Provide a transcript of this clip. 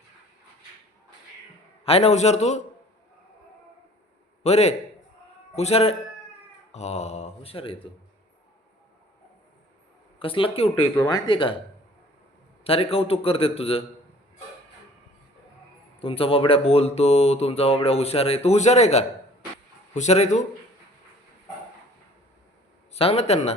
आहे ना हुशार तू? हो रे, हुशार आहे. हा, हुशार आहे तू. कसला क्यूट आहे तू माहिती आहे का? सारे कौतुक करतात तुझं. तुमचा बाबड्या बोलतो, तुमचा बाबड्या हुशार आहे. तू हुशार आहे का? हुशार आहे तू? सांग ना त्यांना.